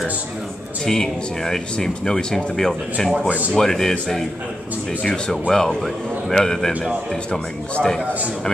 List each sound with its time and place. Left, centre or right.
0.8 s speech: centre
5.5 s speech: centre
8.0 s a man's voice: right